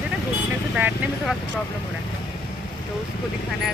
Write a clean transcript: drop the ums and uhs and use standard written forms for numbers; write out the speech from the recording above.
ना घुटने से बैठने में थोड़ा सा प्रॉब्लम हो रहा है, तो उसको दिखाना है।